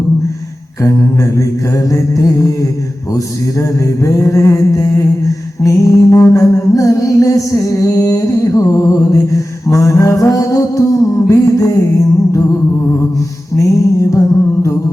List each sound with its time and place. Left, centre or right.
0.8 s mantra: left
1.9 s music: left
3.6 s music: left
13.6 s music: left